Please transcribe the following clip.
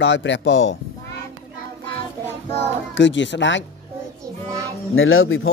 ដោយព្រះពរ គឺជាស្ដេចនៅលើពិភព។